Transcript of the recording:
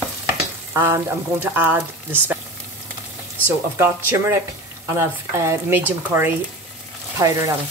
And I'm going to add the spice. So I've got turmeric and I've medium curry powder in it.